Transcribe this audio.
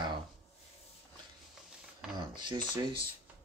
Šis viss.